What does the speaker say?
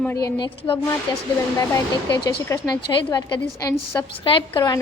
મળીએ નેક્સ્ટ વ્લોગમાં, ત્યાં સુધી bye bye, take care, જય શ્રી કૃષ્ણ, જય દ્વારકાધીશ એન્ડ સબસ્ક્રાઈબ કરવાનું.